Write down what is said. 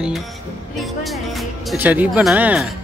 अच्छा, रिबन है।